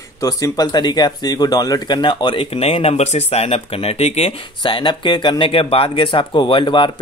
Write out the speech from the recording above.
तो सिंपल तरीका है, आप सभी को डाउनलोड करना है और एक नए नंबर से साइन अप करना है, ठीक है। साइन अप के करने के बाद गाइस आपको वर्ल्ड वार पे।